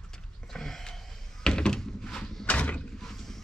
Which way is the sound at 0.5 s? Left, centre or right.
Centre.